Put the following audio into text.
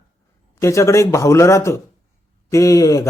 त्याच्याकडे एक भावलं राहतं ते.